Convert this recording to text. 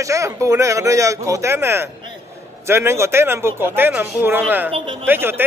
Saib npug na, qhov no yog kaum teb na. Txawv neeg kaum teb no npug, kaum teb no npug no mas. Peb caug teb.